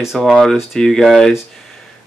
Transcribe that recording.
A lot of this to you guys.